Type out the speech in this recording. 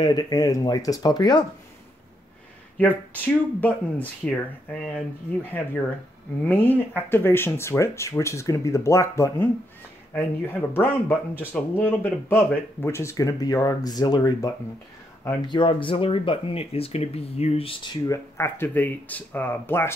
Ahead and light this puppy up. You have two buttons here, and you have your main activation switch, which is going to be the black button, and you have a brown button just a little bit above it, which is going to be your auxiliary button. Your auxiliary button is going to be used to activate blast.